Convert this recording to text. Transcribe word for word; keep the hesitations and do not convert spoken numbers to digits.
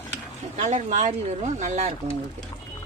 Colour மாறி வரும், நல்லாயிருக்கும் உங்களுக்கு.